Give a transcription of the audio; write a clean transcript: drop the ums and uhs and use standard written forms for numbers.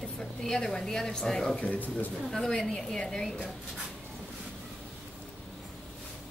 The other one, the other side. Okay, it's this way. All the way in the, yeah, there you go.